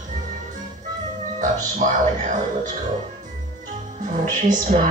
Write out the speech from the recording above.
Stop smiling, Hallie. Let's go. She smiles.